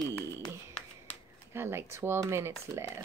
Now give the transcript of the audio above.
I got like 12 minutes left.